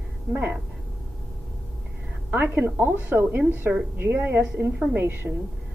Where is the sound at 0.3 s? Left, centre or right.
Right.